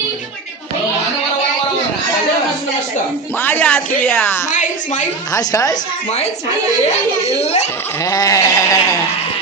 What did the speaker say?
मस्त मस्त. माझ्या हातल्या. Smile smile. हस हस. Smile smile.